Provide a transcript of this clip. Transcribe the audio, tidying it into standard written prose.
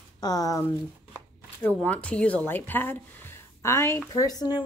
or want to use a light pad. I personally